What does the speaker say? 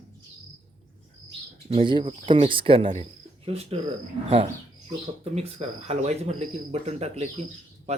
म्हणजे फक्त मिक्स करणार आहे. ह्यो स्टरर. ह्यो फक्त मिक्स करा. हलवायचं म्हटलं की बटन टाकलं की 5.